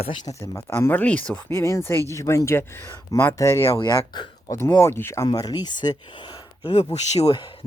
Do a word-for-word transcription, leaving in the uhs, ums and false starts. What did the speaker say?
Zaś na temat amarlisów. Mniej więcej dziś będzie materiał, jak odmłodzić amarlisy, żeby puściły.